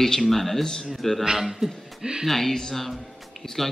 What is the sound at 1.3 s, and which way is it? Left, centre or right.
Speech, centre.